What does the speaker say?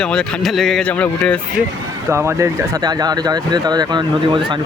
আমাদের ঠান্ডা লেগে গেছে, আমরা উঠে এসেছি। তো আমাদের সাথে যারা যারা ছিল তারা এখন নদীর মধ্যে স্নান।